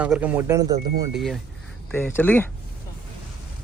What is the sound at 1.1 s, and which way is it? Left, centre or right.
A man's voice, centre.